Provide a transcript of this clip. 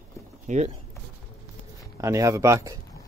Here, and you have it back.